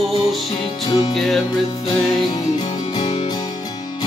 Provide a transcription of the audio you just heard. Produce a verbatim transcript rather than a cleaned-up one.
She took everything.